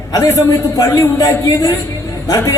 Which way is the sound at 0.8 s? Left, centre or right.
Left.